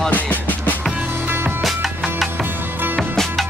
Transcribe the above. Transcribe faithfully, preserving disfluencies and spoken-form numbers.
Ain't it?